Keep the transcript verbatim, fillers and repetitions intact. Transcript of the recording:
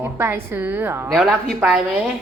พี่ปายซื้อเหรอ แล้วรักพี่ปายไหม